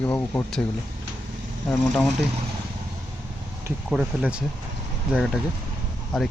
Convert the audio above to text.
বাবু করছে এগুলো, আর মোটামুটি ঠিক করে ফেলেছে জায়গাটাকে। আর।